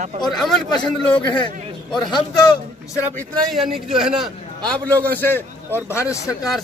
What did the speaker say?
और अमन पसंद लोग हैं। और हम तो सिर्फ इतना ही यानी कि जो है ना आप लोगों से और भारत सरकार।